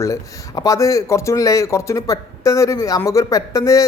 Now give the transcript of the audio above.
അപ്പോൾ അത് കുറച്ചുകൂടി പെട്ടെന്നൊരു നമുക്കൊരു പെട്ടെന്ന്.